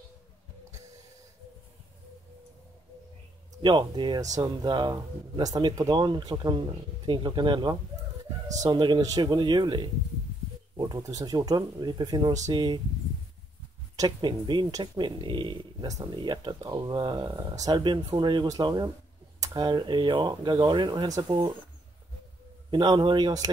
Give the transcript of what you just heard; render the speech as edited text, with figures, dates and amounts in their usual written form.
Ja, det är söndag nästan mitt på dagen, kring klockan 11. Söndagen den 20 juli år 2014. Vi befinner oss i Čekmin, byn Čekmin, nästan i hjärtat av Serbien, forna Jugoslavien. Här är jag, Gagarin, och hälsar på mina anhöriga och släkt.